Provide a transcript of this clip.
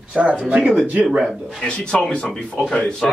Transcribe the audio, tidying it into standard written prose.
Shout out to She can legit rap though. And she told me something before. Okay, so.